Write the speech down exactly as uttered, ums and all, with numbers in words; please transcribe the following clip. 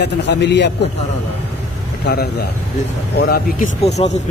तनख्वाह मिली है आपको? अठारह हजार। अठारह हजार। जी सर। और आप ये किस पोस्ट ऑफिस?